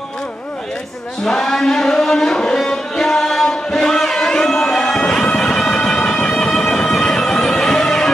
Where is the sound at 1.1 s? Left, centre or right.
Centre.